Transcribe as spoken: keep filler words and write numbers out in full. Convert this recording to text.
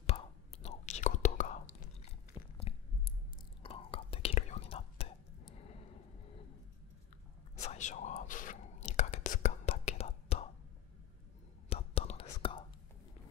パーの仕事がなんかできるようになって、最初はにかげつかんだけだっただったのですが。